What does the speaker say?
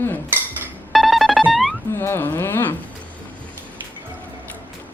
ม